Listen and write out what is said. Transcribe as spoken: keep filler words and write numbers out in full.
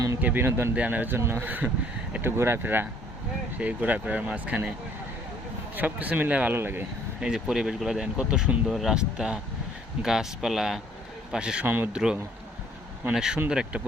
মনকে বিনোদন দেওয়ানোর জন্য একটু ঘোরাফেরা, সেই ঘোরাফেরার মাঝখানে সব কিছু মিলে ভালো লাগে। এই যে পরিবেশগুলো দেখেন কত সুন্দর, রাস্তা, গাছপালা, পাশে সমুদ্র, অনেক সুন্দর একটা।